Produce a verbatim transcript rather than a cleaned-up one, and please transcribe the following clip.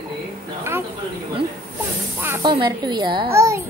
ம்? அப்பாவை மிரட்டுவியா?